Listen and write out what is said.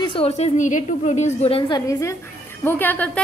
Resources needed to produce good and services. वो क्या करता है?